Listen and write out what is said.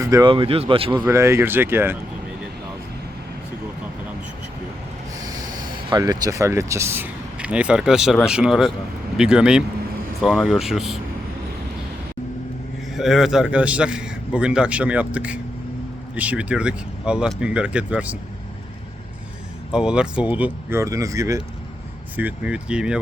Devam ediyoruz. Başımız belaya girecek yani. Tabii canım, ehliyet lazım. Sigortan falan düşük çıkıyor. Halledeceğiz, halledeceğiz. Neyse arkadaşlar, ben şunları bir gömeyim. Sonra görüşürüz. Evet arkadaşlar, bugün de akşamı yaptık. İşi bitirdik. Allah bin bereket versin. Havalar soğudu. Gördüğünüz gibi sivit mivit giymeye.